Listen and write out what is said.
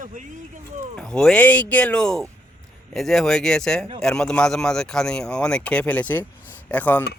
হয়েই গেল। এই যে হয়ে গিয়েছে। এর মধ্যে মাঝে মাঝে খানি অনেক খেয়ে ফেলেছি এখন।